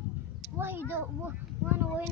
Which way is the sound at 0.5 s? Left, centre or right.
Right.